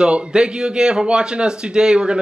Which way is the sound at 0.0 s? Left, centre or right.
Right.